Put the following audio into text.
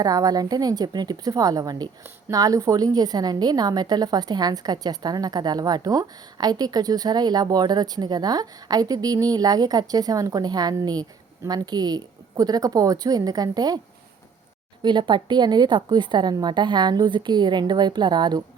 రావాలంటే నేను చెప్పిన టిప్స్ ఫాలో అవ్వండి. 4 ఫోల్డింగ్ చేశానండి. నా మెథడ్లో first hands cut చేస్తాను, నాకు అది అలవాటు. అయితే ఇక్కడ చూసారా, ఇలా బార్డర్ వచ్చింది కదా. అయితే దీన్ని ఇలాగే కట్ చేసామనుకోండి హ్యాండ్ని మనకి కుదరకపోవచ్చు, ఎందుకంటే వీళ్ళ పట్టీ అనేది తక్కువ ఇస్తారనమాట. హ్యాండ్ లూజ్కి రెండు వైపులా రాదు.